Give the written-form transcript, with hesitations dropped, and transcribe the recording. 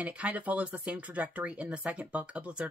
And it kind of follows the same trajectory in the second book, A Blizzard.